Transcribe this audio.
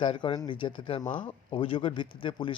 দায়ের করেন নির্যাতিতার মা। অভিযোগের ভিত্তিতে পুলিশ।